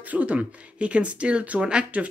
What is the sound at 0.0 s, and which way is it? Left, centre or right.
Speech, right.